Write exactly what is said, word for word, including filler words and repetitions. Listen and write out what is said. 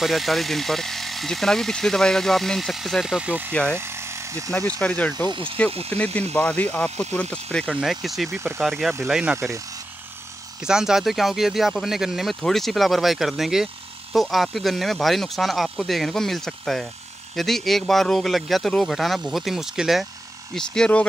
पर या चालीस दिन पर, जितना भी पिछली दवाई का जो आपने इंसेक्टिसाइड का उपयोग किया है, जितना भी उसका रिजल्ट हो, उसके उतने दिन बाद ही आपको तुरंत स्प्रे करना है, किसी भी प्रकार की आप ढिलाई ना करें। किसान साथियों, क्या हो कि यदि आप अपने गन्ने में थोड़ी सी लापरवाही कर देंगे तो आपके गन्ने में भारी नुकसान आपको देखने को मिल सकता है। यदि एक बार रोग लग गया तो रोग हटाना बहुत ही मुश्किल है, इसलिए रोग।